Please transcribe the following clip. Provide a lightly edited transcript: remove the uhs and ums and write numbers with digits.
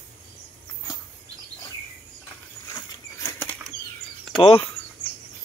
Oh.